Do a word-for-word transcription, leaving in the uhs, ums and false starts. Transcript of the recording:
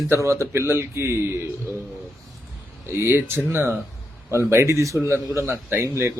తర్వాత పిల్లలకి ఆ, ఏ చిన్న వాళ్ళని బయటికి తీసుకెళ్ళడానికి కూడా నాకు టైం లేకుండా.